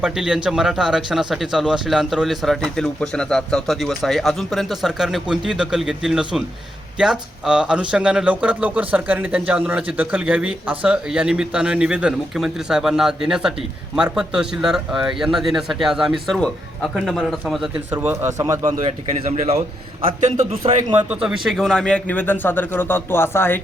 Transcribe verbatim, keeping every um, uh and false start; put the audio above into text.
पाटील यांच्या मराठा आरक्षणासाठी चालू असलेल्या अंतरवाली सराटी येथील उपोषणाचा आज चौथा दिवस आहे. अजूनपर्यंत सरकारने कोणतीही दखल घेतलेली नसून त्याच अ, अनुषंगानं लवकरात लवकर सरकारने त्यांच्या आंदोलनाची दखल घ्यावी असं या निमित्तानं निवेदन मुख्यमंत्री साहेबांना आज देण्यासाठी मार्फत तहसीलदार अ, यांना देण्यासाठी आज आम्ही सर्व अखंड मराठा समाजातील सर्व अ, समाज बांधव या ठिकाणी जमलेलो आहोत. अत्यंत दुसरा एक महत्त्वाचा विषय घेऊन आम्ही एक निवेदन सादर करत आहोत, तो असा आहे.